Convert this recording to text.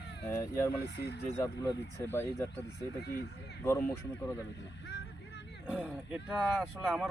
ইয়ারমালি seed যে জাতগুলো দিচ্ছে বা এই জাতটা দিচ্ছে, এটা কি গরম মৌসুমে করা যাবে কিনা? এটা আসলে আমার।